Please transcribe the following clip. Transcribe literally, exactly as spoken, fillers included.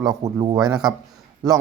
เราขุดรูไว้นะครับ